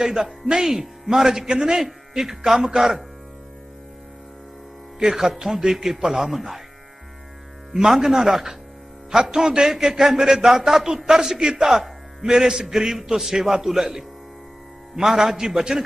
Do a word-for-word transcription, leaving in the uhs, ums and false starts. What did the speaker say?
چاہیدا۔ نہیں، مہاراج کہندے نیں اک کم کر کہ ہتھوں دے کے بھلا منائے، منگ نہ رکھ، ہتھوں دے کے کہہ میرے داتا توں ترس کیتا، میرے اس غریب توں سیوا توں لے لئی۔ مہاراج جی بچن۔